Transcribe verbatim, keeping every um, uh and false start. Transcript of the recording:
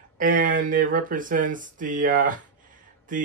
And it represents the uh, the.